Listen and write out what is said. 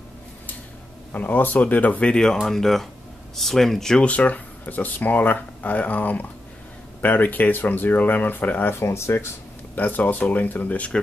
And I also did a video on the Slim Juicer. It's a smaller battery case from ZeroLemon for the iPhone 6. That's also linked in the description.